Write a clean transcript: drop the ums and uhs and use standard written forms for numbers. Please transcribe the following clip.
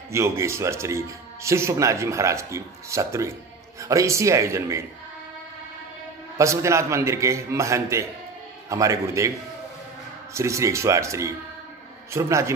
योगेश्वर श्री शिव सुखनाथ जी महाराज की 17वीं। और इसी आयोजन में पशुपतिनाथ मंदिर के महंत हमारे गुरुदेव श्री श्री 108 श्री स्वरूपनाथ जी।